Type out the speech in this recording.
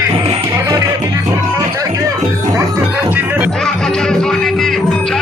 সম্মানীয় দিলীপ ঘোষ মহাশয়কে গরু পাচারের দুর্নীতি।